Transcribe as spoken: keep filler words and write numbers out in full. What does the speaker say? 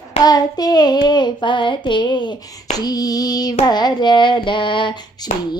ಪದೇ ಪದೇ ಶ್ರೀವರಲಕ್ಷ್ಮೀ.